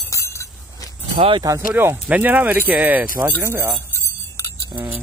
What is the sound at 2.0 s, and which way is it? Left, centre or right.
Speech, right.